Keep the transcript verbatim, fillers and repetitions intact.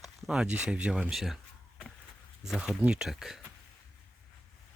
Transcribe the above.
No a dzisiaj wziąłem się za chodniczek.